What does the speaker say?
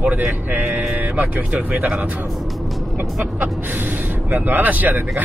これで、まあ今日一人増えたかなと。何の話やねんって感。